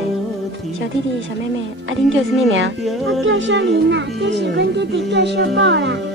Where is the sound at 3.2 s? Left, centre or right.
Right.